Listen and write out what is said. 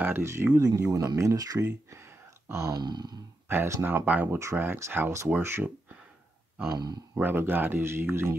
God is using you in a ministry, passing out Bible tracts, house worship, rather God is using